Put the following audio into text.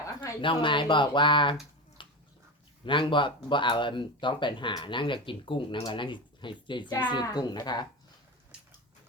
น้องไม้บอกว่า นางบ่เอาต้องเป็นหานางอยากกินกุ้งนางว่านางสิให้ซื้อกุ้งนะคะ